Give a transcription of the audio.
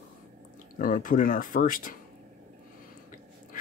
We're going to put in our first.